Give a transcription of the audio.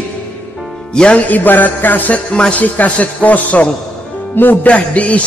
Yang ibarat kaset masih kaset kosong, mudah diisi.